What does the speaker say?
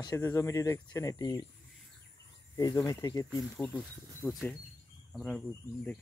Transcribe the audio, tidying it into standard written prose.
পাশে যে জমিটি দেখছেন এটি এই জমি থেকে 3 ফুট উঁচে। আপনারা।